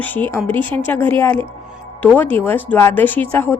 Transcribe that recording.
ऋषी अंबरीशांच्या घरी आले. तो दिवस द्वादशीचा होता.